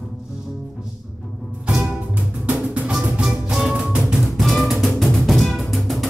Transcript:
(no speech)